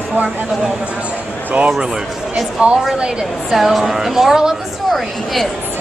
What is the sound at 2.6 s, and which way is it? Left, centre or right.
Speech, right.